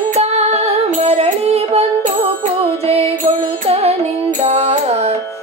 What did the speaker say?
ಮರಳಿ ಬಂದು ಪೂಜೆಗೊಳುತ್ತ ನಿಂದ.